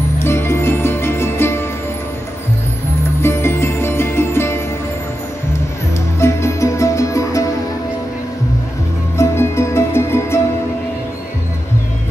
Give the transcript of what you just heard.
(no speech)